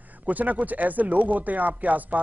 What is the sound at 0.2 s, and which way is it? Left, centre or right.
Speech, right.